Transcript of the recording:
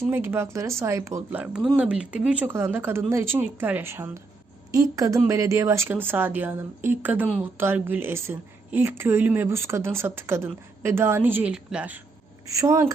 Gibi haklara sahip oldular. Bununla birlikte birçok alanda kadınlar için ilkler yaşandı. İlk kadın belediye başkanı Sadiye Hanım, ilk kadın muhtar Gül Esin, ilk köylü mebus kadın Satı Kadın ve daha nice ilkler. Şu an.